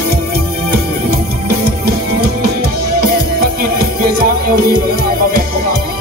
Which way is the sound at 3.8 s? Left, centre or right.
Right.